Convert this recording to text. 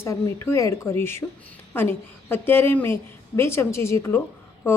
મીઠું એડ કરીશું અને અત્યારે મેં 2 ચમચી જેટલો.